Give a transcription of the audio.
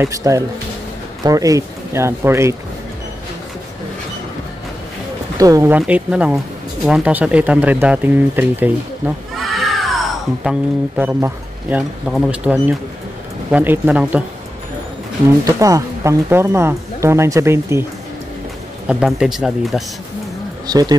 Lifestyle. 4.8. Yan, 4.8. Ito, 1.8 na lang oh. 1,800 dating 3K, no? Yung pang forma. Yan, baka magustuhan nyo. 1.8 na lang to. Ito pa, pang forma, 2,970. Advantage na Adidas. So ito.